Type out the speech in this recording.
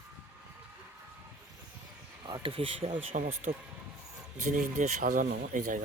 Artificial সমস্ত জিনিস দিয়ে সাজানো এই জায়গা।